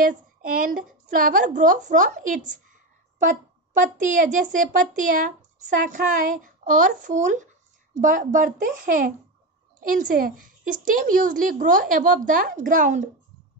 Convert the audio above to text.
And flower grow from its. पत्तियाँ जैसे पत्तियाँ, शाखाएं और फूल बढ़ते हैं इनसे। Stem usually grow above the ground.